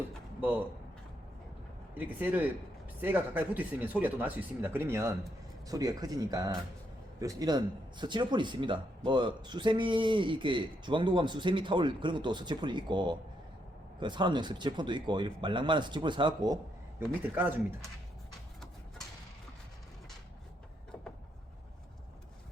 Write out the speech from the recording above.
뭐 이렇게 쇠가 가까이 붙어 있으면 소리가 또 날 수 있습니다. 그러면 소리가 커지니까 이런 스티로폼이 있습니다. 뭐 수세미 이렇게 주방도구 하면 수세미 타올 그런 것도 스티로폼이 있고, 그 산업용 스티로폼도 있고, 이렇게 말랑말랑 스티로폼을 사갖고 요 밑을 깔아줍니다.